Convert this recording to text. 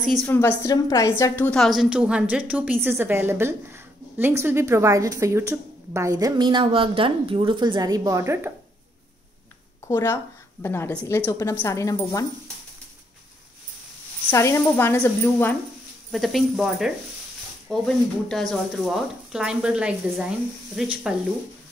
Is from Vastram, priced at 2200, two pieces available. Links will be provided for you to buy them. Meena work done, beautiful zari bordered Kora Banarasi. Let's open up sari number 1. Sari number 1 is a blue one with a pink border, open buttas all throughout, climber like design, rich pallu.